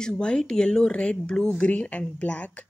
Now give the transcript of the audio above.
White, yellow, red, blue, green and black.